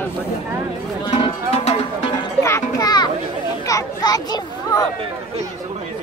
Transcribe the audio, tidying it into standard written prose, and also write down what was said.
Caca, caca du.